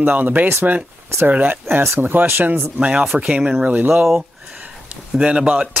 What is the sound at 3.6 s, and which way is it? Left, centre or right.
Speech, right.